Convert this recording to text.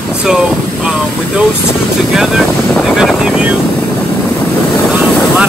So with those two together, they're going to give you a lot.